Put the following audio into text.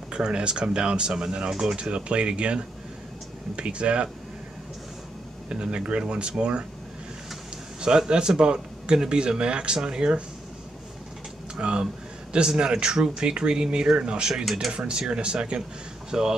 Current has come down some, and then I'll go to the plate again and peak that, and then the grid once more. So that's about going to be the max on here. This is not a true peak reading meter, and I'll show you the difference here in a second. So